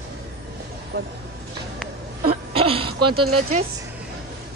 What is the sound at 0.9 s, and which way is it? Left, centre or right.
Speech, right.